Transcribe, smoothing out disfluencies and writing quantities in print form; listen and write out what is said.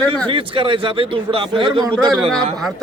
फ्रीच करायचं आता इथून पुढे आपण हे जर सर म्हणून राहिले ना मुद्दा ठरवला. भारत.